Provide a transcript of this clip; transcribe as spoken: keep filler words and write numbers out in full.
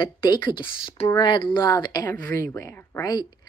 That they could just spread love everywhere, right?